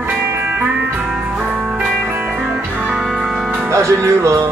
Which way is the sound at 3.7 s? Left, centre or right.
Right.